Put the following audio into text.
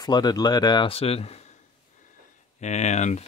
Flooded lead acid and